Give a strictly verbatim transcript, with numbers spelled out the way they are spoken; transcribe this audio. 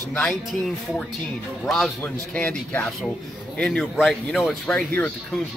nineteen fourteen, Roslin's Candy Castle in New Brighton. You know, it's right here at the Coons.